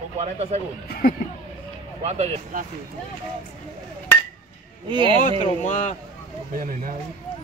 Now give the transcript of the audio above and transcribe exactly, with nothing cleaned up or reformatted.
Con cuarenta segundos. ¿Cuánto lleva? Y otro más. Ya no hay nadie.